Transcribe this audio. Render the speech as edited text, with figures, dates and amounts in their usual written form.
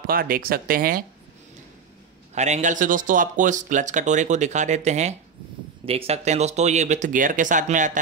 आपका, देख सकते हैं हर एंगल से दोस्तों आपको इस क्लच कटोरे को दिखा देते हैं। देख सकते हैं दोस्तों ये विथ गियर के साथ में आता।